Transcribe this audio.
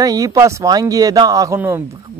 E pass வாங்கியே தான் ஆகணும்.